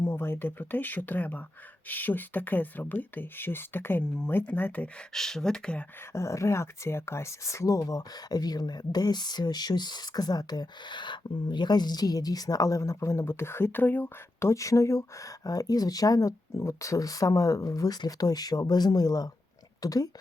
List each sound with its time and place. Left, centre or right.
0.0 s speech: left
5.1 s speech: centre
6.1 s speech: left
14.3 s speech: left
15.4 s speech: left
16.6 s speech: left